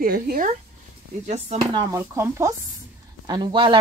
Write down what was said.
Here is just some normal compost, and while I